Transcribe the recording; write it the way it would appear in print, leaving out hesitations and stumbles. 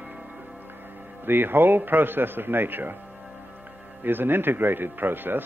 The whole process of nature is an integrated process.